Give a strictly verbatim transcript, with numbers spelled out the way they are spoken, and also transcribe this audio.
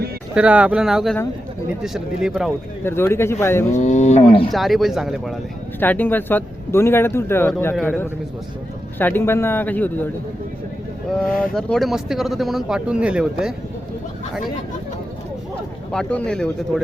तर आपलं नाव काय सांग? नितीश दिलीप राऊत. तर जोडी कशी पाहिजे? चारही बैल चांगले पळाले. स्टार्टिंग पण स्वतः दोन्ही गाड्या तू ड्रायव्हर? दोन्ही गाड्यांवर मीच बसलो होतो. स्टार्टिंग पण कशी होती जोडी? अं, जर थोडे मस्ती करत होते म्हणून पाठवून नेले होते आणि पाठवून नेले होते थोडे.